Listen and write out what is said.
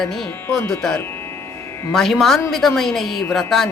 పొందుతారు. మహిమాన్వితమైన ఈ వ్రతాన్ని.